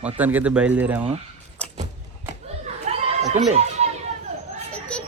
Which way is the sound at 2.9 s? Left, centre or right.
Right.